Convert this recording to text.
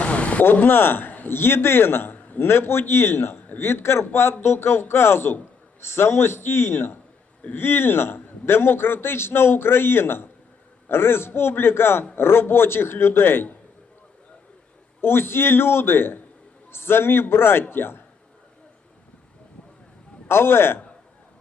Одна, єдина, неподільна, від Карпат до Кавказу, самостійна, вільна, демократична Україна, республіка робочих людей. Усі люди самі браття. Але